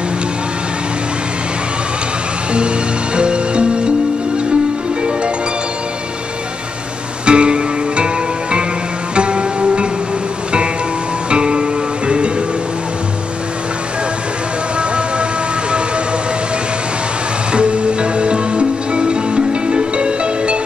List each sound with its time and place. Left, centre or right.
3.2 s music: right
7.2 s music: right
11.2 s music: right
17.5 s music: right